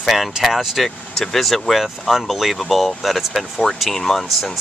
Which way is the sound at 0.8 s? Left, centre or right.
Centre.